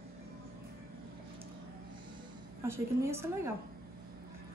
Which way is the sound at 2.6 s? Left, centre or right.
Centre.